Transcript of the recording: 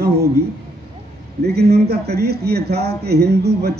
होगी, लेकिन उनका तरीक़ ये था कि हिंदू बच्चे।